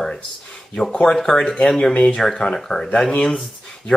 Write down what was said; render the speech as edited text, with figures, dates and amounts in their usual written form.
Cards, your court card and your major arcana card. That means your